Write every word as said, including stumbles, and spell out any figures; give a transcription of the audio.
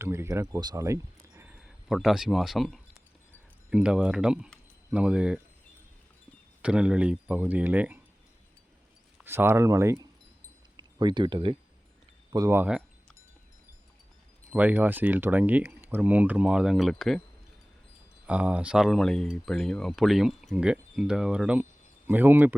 இருக்கிற கோசாலை. புரட்டாசி மாதம் இந்த வருடம் நமது திருநெல்வேலி பகுதியிலே சாரல் மழை பொய்த்துவிட்டது. பொதுவாக வைகாசியில் தொடங்கி ஒரு மூன்று மாதங்களுக்கு சாரல் மழை பொழியும் பொழியும் இங்கு. இந்த வருடம் மிகவும்.